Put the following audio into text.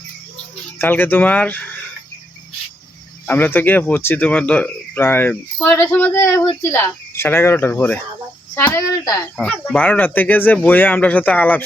কালকে তোমার আমরা তো গিয়ে পড়ছি তোমার প্রায় কয়টার সময় হচ্ছিল? 11:30টার পরে। 11:30। হ্যাঁ, 12টার থেকে যে বইয়ে আমরা সাথে আলাপ।